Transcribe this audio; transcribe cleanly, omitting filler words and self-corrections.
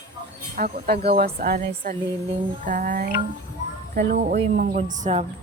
Ako tagawas anay sa lilim kay kaluoy man gud sab.